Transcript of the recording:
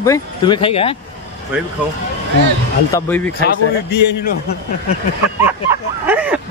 भाई, तुम्हें खाई का? मैं भी खाऊं। हाँ, अल्ताफ भाई भी खाई। भी।